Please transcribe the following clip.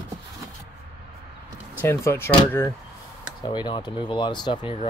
10-foot charger, so we don't have to move a lot of stuff in your garage.